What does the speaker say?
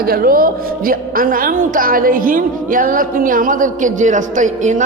গেল যে আনআমতা আলাইহিম, আল্লাহ তুমি আমাদেরকে যে রাস্তায়।